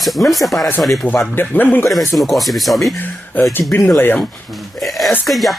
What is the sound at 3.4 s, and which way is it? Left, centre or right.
Speech, left.